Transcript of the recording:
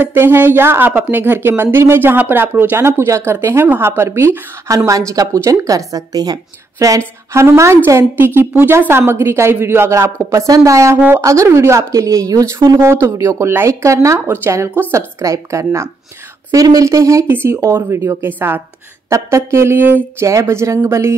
सकते हैं या आप अपने घर के मंदिर में जहां पर आप रोजाना पूजा करते हैं वहां पर भी हनुमान जी का पूजन कर सकते हैं। फ्रेंड्स, हनुमान जयंती की पूजा सामग्री का ये वीडियो अगर आपको पसंद आया हो, अगर वीडियो आपके लिए यूजफुल हो तो वीडियो को लाइक करना और चैनल को सब्सक्राइब करना। फिर मिलते हैं किसी और वीडियो के साथ, तब तक के लिए जय बजरंगबली।